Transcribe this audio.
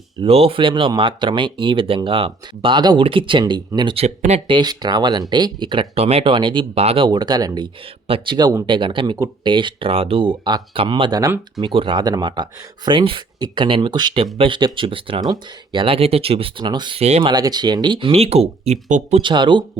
లో ఫ్లేమ్లో మాత్రమే ఈ విధంగా బాగా ఉడికించండి. నేను చెప్పిన టేస్ట్ రావాలంటే ఇక్కడ టొమాటో అనేది బాగా ఉడకాలండి. పచ్చిగా ఉంటే కనుక మీకు టేస్ట్ రాదు, ఆ కమ్మదనం మీకు రాదనమాట. ఫ్రెండ్స్, ఇక్కడ నేను మీకు step by step చూపిస్తున్నాను. ఎలాగైతే చూపిస్తున్నానో సేమ్ అలాగే చేయండి. మీకు ఈ పప్పు చారు.